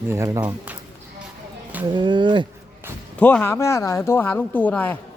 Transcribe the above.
นี่ครับพี่น้อง เอ้ย โทรหาแม่หน่อยโทรหาลุงตู่หน่อย